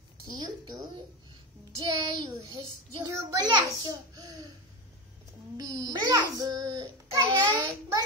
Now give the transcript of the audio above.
Q tu J U H J 12. B Belas. B N.